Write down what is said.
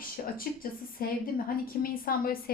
Kişi açıkçası sevdi mi? Hani kimi insan böyle.